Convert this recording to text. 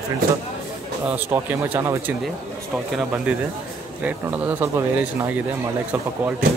Friends, stock ಏನೋ ಚೆನ್ನಾಗಿ వచ్చింది, ಸ್ಟಾಕ್ ಏನೋ ಬಂದಿದೆ. ರೇಟ್ ನೋಡೋದಾದ್ರೆ ಸ್ವಲ್ಪ ವೇರಿಯೇಷನ್ ಆಗಿದೆ. ಮಳೆಗೆ ಸ್ವಲ್ಪ ಕ್ವಾಲಿಟಿ.